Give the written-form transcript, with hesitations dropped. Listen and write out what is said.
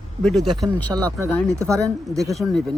Video দেখেন, ইনশাল্লাহ আপনার গাড়ি নিতে পারেন, দেখে শুনে নেবেন।